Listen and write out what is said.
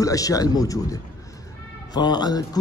الأشياء الموجودة. فكل.